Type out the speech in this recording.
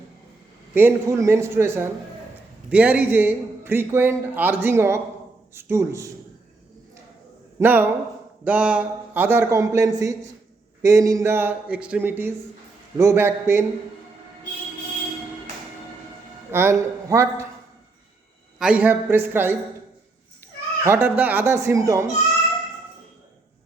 Painful menstruation. There is a frequent urging of stools. Now the other complaints is pain in the extremities, low back pain, and what I have prescribed. What are the other symptoms?